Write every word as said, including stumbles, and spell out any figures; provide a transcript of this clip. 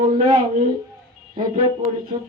বললে আমি এটা পরিশোধ।